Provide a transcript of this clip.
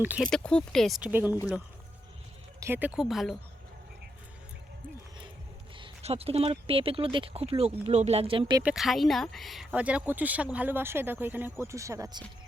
খেতে খুব টেস্ট বেগুনগুলো, খেতে খুব ভালো। সব থেকে আমার পেঁপেগুলো দেখে খুব লোভ লাগছে। আমি পেঁপে খাই না, আবার যারা কচুর শাক ভালোবাসে, দেখো এখানে কচুর শাক আছে।